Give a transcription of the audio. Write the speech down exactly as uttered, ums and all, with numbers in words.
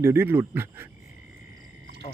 เดี๋ยวดิ้นหลุด